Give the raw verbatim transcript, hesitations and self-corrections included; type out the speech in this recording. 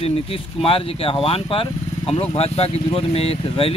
नीतीश कुमार जी के आह्वान पर हम लोग भाजपा के विरोध में एक रैली।